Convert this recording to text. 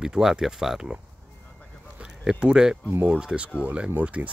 Abituati a farlo. Eppure molte scuole, molti